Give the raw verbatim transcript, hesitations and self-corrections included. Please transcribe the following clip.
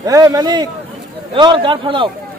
এই মালিক, এর গাড় ফালাও।